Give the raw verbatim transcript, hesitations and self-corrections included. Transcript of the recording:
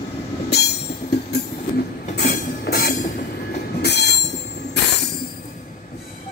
(no speech)